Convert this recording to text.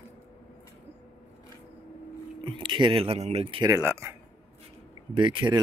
केरेला नांदों, केरेला। बे केरेला।